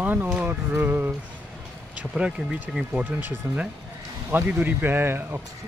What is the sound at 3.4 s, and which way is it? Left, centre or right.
Speech, right.